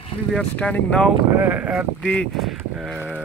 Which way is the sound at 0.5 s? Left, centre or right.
Centre.